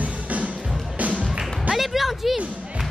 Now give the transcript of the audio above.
Allez, Blandine.